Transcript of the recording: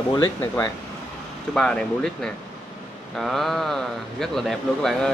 Bullet nè các bạn. Số 3 là đèn bullet nè. Đó, rất là đẹp luôn các bạn ơi.